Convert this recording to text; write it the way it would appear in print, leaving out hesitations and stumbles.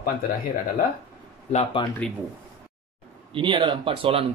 Jawapan terakhir adalah 8,000. Ini adalah empat soalan.